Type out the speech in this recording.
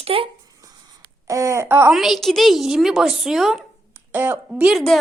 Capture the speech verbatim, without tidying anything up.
İşte e, ama ikide yirmi basıyor. E, bir de.